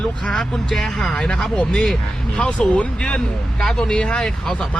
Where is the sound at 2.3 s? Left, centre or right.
Left.